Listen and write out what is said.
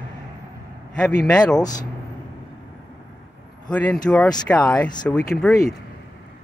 Heavy metals put into our sky so we can breathe.